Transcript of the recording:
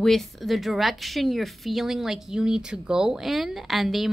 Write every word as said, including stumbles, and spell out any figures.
with the direction you're feeling like you need to go in, and they